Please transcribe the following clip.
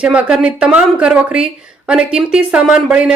જેમાં ઘરની તમામ ઘરવખરી અને કિંમતી સામાન બળીને.